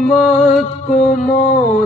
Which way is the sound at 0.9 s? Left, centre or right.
Left.